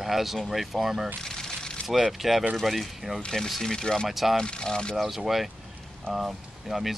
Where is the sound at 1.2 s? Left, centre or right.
Centre.